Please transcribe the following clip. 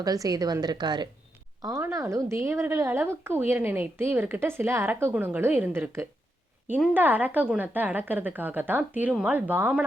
செய்து வந்திருக்காரு. ஆனாலும் தேவர்கள் அளவுக்கு உயர நினைத்து இவர்கிட்ட சில அரக்க குணங்களும் இருந்திருக்கு. இந்த அரக்க குணத்தை அடக்கிறதுக்காக தான் திருமால் வாமன